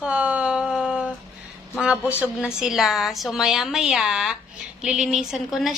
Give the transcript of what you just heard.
Mga busog na sila. So, maya-maya, lilinisan ko na.